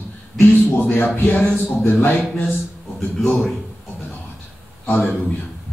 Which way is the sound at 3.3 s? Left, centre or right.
Left.